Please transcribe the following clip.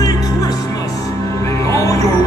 Christmas! May all your